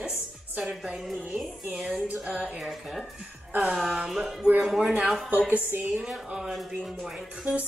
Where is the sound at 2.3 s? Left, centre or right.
Right.